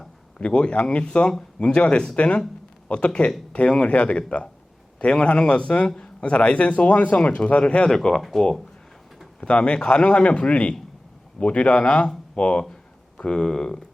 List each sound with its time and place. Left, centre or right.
0.3 s a man's voice: left
7.9 s speech: centre
9.4 s a man's voice: left